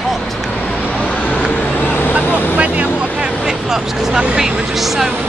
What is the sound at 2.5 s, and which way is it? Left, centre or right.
Vehicle, right.